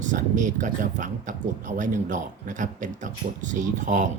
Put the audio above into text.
สันมีดก็จะฝังตะกรุดเอาไว้หนึ่งดอกนะครับ เป็นตะกรุดสีทอง